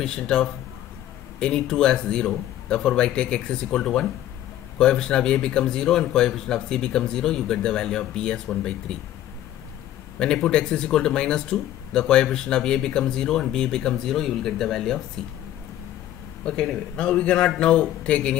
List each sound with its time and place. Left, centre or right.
0.0 s speech: centre
10.1 s speech: centre
16.4 s speech: centre